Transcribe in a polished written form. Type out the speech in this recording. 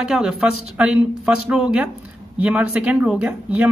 क्या हो गया, फर्स्ट रो हो गया, ये हमारा सेकेंड रो हो गया, ये।